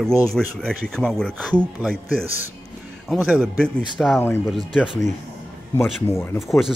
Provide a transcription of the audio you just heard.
Rolls-Royce would actually come out with a coupe like this. Almost has a Bentley styling, but it's definitely much more. And of course,